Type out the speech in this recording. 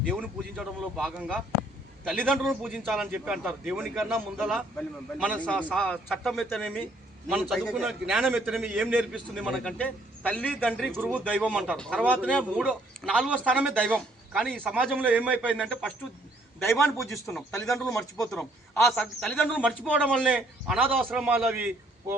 దేవుని పూజించడంలో భాగంగా తల్లిదండ్రులను పూజించాలని చెప్పి అంటారు. దేవుని కన్నా ముందల మన చట్టం ఎత్తనేమి, మనం చదువుకున్న జ్ఞానం ఎత్తనేమి ఏం నేర్పిస్తుంది మనకంటే తల్లి, తండ్రి, గురువు, దైవం అంటారు. తర్వాతనే మూడో నాలుగో స్థానమే దైవం. కానీ ఈ సమాజంలో ఏమైపోయిందంటే ఫస్ట్ దైవాన్ని పూజిస్తున్నాం, తల్లిదండ్రులు మర్చిపోతున్నాం. ఆ తల్లిదండ్రులు మర్చిపోవడం వల్లనే అనాథాశ్రమాలు అవి.